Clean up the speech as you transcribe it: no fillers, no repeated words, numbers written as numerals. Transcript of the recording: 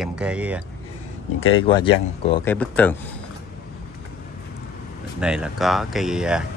Những cái hoa văn của cái bức tường này là có cây.